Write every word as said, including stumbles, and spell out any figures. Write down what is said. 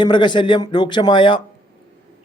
മൃഗശല്യം രൂക്ഷമായ.